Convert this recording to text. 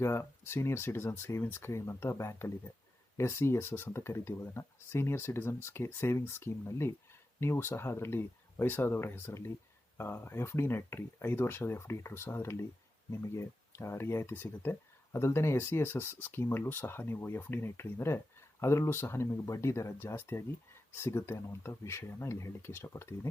ಈಗ senior citizen savings scheme ಅಂತ ಬ್ಯಾಂಕಲ್ಲಿದೆ, SCSS ಅಂತ ಕರಿತೀವಿ ಅದನ್ನು. Senior citizen savings ಸ್ಕೀಮ್ನಲ್ಲಿ ನೀವು ಸಹ ಅದರಲ್ಲಿ ವಯಸ್ಸಾದವರ ಹೆಸರಲ್ಲಿ FDನ ಇಟ್ಟರೆ, 5 ವರ್ಷದ FD ಇಟ್ಟರು ಸಹ ಅದರಲ್ಲಿ ನಿಮಗೆ ರಿಯಾಯಿತಿ ಸಿಗುತ್ತೆ. ಅದಲ್ಲದೆ SCSS ಸ್ಕೀಮಲ್ಲೂ ಸಹ ನೀವು FDನ ಇಟ್ಟರಿ ಅಂದರೆ ಅದರಲ್ಲೂ ಸಹ ನಿಮಗೆ ಬಡ್ಡಿ ದರ ಜಾಸ್ತಿಯಾಗಿ ಸಿಗುತ್ತೆ ಅನ್ನುವಂಥ ವಿಷಯನ ಇಲ್ಲಿ ಹೇಳಲಿಕ್ಕೆ ಇಷ್ಟಪಡ್ತೀನಿ.